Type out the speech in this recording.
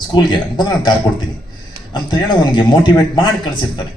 ಸ್ಕೂಲ್ಗೆ ಅಂತ ನಾನು ಕಾರ್ ಕೊಡ್ತೀನಿ ಅಂತ ಹೇಳಿ ಅವನಿಗೆ ಮೋಟಿವೇಟ್ ಮಾಡಿ ಕಳಿಸಿರ್ತಾರೆ.